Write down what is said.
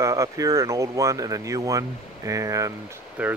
Up here, an old one and a new one, and there's